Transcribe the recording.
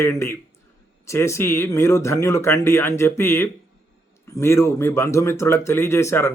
చేసి మీరు ధన్యులు కండి అని చెప్పి మీరు మీ బంధుమిత్రులకు తెలియజేశారు.